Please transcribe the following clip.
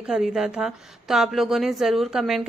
ख़रीदा था। तो आप लोगों ने ज़रूर कमेंट।